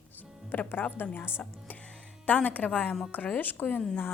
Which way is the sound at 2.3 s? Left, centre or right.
Left.